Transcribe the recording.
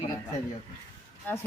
சரி, ஓகே.